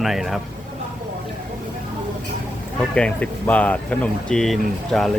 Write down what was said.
ในนะครับ ข้าวแกง10 บาท ขนมจีนจานละ